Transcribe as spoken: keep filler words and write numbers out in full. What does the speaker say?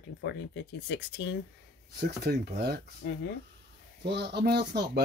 fourteen, fifteen, sixteen. sixteen packs? Mm-hmm. So, I mean, that's not bad.